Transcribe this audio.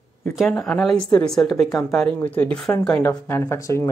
You can analyze the result by comparing with a different kind of manufacturing